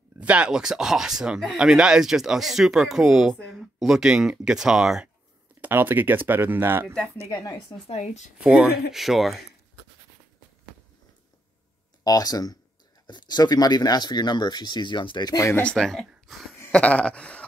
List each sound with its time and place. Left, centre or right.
0.2 s speech: centre
5.6 s speech: right
7.7 s speech: left
8.4 s speech: centre
12.0 s speech: left
15.3 s speech: left
15.6 s speech: centre
16.7 s a sound: centre